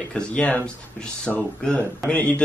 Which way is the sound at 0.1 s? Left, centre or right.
Centre.